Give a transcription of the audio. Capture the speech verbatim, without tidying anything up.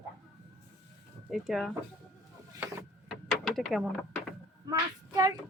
এটা এটা কেমন? মাস্টার।